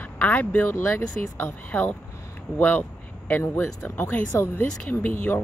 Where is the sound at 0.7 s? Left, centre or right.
Left.